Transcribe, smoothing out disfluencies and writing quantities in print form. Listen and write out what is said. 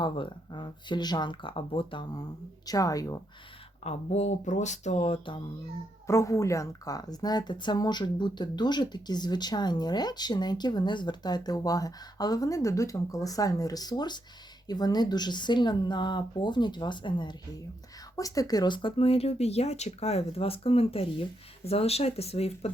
Фільжанка або там чаю, або просто там прогулянка. Знаєте, це можуть бути дуже такі звичайні речі, на які ви не звертаєте уваги, але вони дадуть вам колосальний ресурс і вони дуже сильно наповнять вас енергією. Ось такий розклад, мої любі. Я чекаю від вас коментарів. Залишайте свої вподобайки.